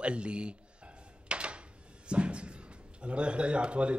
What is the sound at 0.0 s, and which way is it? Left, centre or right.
Speech, right.